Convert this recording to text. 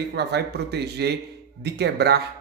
Vai proteger de quebrar.